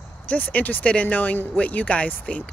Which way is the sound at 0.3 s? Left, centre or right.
Left.